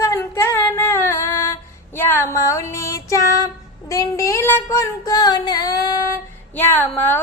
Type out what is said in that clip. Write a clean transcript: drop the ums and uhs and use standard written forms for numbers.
कणकण, या माऊलीच्या दिंडीला कोण कोण, या.